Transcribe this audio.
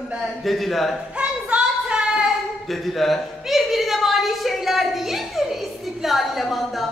Ben. Dediler. Hem zaten. Dediler. Birbirine mani şeyler değildir istiklal ile manda.